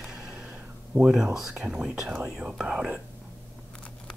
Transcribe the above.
What else can we tell you about it?